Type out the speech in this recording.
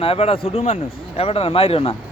এবারটা ছোট মানুষ, এবারটা মাইরো না।